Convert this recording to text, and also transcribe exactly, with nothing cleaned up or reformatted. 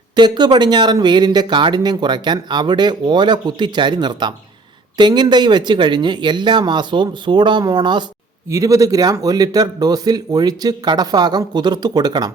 തെക്ക് പടിഞ്ഞാറൻ വെയിലിന്റെ കാഠിന്യം കുറയ്ക്കാൻ അവിടെ ഓല കുത്തിച്ചാരി നിർത്താം. തെങ്ങിൻ തൈ വെച്ച് കഴിഞ്ഞ് എല്ലാ മാസവും സൂഡോമോണാസ് ഇരുപത് ഗ്രാം ഒരു ലിറ്റർ ഡോസിൽ ഒഴിച്ച് കടഭാഗം കുതിർത്ത് കൊടുക്കണം.